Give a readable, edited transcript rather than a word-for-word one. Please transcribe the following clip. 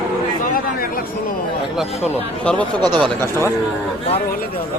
1,16,000। সর্বোচ্চ কত বলে কাস্টমার? 12 হলে দেওয়া।